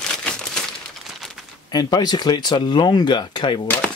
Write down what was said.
And basically it's a longer cable, right?